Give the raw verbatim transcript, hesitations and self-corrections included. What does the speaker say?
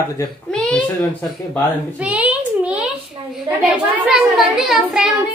అట్లా చెప్పు మెసేజ్ పంపేసరికి బాధ అనిపించింది. మీ బెస్ట్ ఫ్రెండ్ ఉంది ఫ్రెండ్స్.